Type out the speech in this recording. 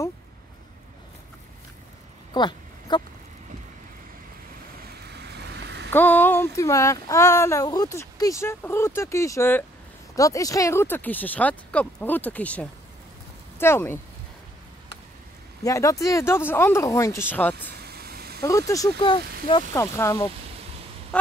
Kom maar, kom. Komt u maar. Hallo, route kiezen, route kiezen. Dat is geen route kiezen, schat. Kom, route kiezen. Tell me. Ja, dat is een andere hondje, schat. Route zoeken. Welke kant gaan we op?